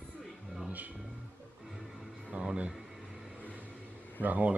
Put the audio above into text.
然后呢？然后呢？